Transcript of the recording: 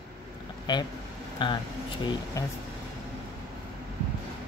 F A G S.